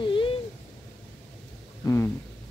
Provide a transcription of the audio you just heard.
Mm.